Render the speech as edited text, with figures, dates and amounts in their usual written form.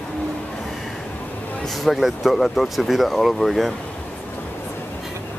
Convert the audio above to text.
This is like La Dolce Vita all over again.